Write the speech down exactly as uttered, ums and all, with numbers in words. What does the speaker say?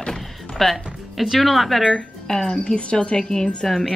But it's doing a lot better. Um, he's still taking some